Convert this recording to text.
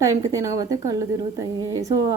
టైంకి తినకపోతే కళ్ళు తిరుగుతాయి. సో.